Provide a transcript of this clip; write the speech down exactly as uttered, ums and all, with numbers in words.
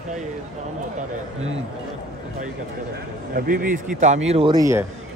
ये काम होता रहता है, सफाई करते रहते हैं। अभी भी इसकी तामीर हो रही है।